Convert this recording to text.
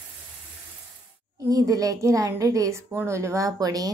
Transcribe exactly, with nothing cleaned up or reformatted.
ഇനി ഇതിലേക്ക് രണ്ട് ടീസ്പൂൺ ഉലുവാപ്പൊടിയും.